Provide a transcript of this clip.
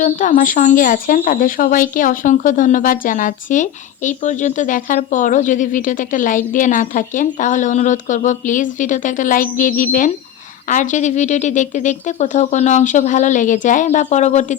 পর্যন্ত আমার সঙ্গে আছেন তাদের সবাইকে অসংখ্য ধন্যবাদ জানাচ্ছি। এই পর্যন্ত দেখার পরও যদি ভিডিওতে একটা লাইক দিয়ে না থাকেন তাহলে অনুরোধ করব প্লিজ ভিডিওতে একটা লাইক দিয়ে দিবেন। আর যদি ভিডিওটি দেখতে দেখতে কোথাও কোনো অংশ ভালো লেগে যায় বা পরবর্তী